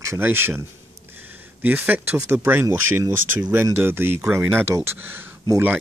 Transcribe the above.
Indoctrination. The effect of the brainwashing was to render the growing adult more